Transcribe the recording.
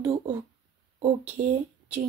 O que.